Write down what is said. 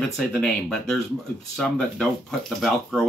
Say the name, but there's some that don't put the Velcro.